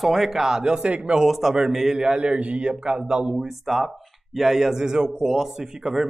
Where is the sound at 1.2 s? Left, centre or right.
Centre.